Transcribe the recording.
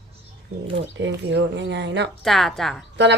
นี่โหลดเองสิโหลดง่ายๆเนาะ จ้าจ้า ตอนนั้น